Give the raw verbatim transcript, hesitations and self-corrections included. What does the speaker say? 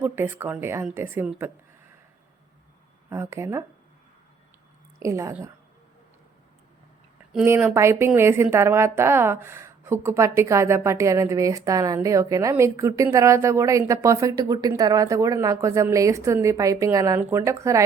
కుట్టేసుకోండి, అంతే సింపుల్. ఓకేనా? ఇలాగా నేను పైపింగ్ వేసిన తర్వాత హుక్కు పట్టి కాజా పట్టి అనేది వేస్తానండి. ఓకేనా? మీకు కుట్టిన తర్వాత కూడా, ఇంత పర్ఫెక్ట్ కుట్టిన తర్వాత కూడా నాకు కొంచెం లేస్తుంది పైపింగ్ అని అనుకుంటే ఒకసారి.